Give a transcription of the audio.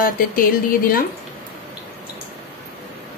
তেল দিয়ে দিলাম।